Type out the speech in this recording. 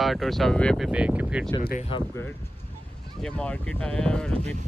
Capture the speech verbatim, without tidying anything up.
और सबवे पे देख के फिर चलते हैं हम घर। ये मार्केट आए हैं और अभी।